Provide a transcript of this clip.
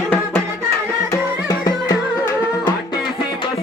RTC bus.